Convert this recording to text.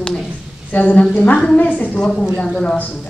Un mes. O sea, durante más de un mes se estuvo acumulando la basura.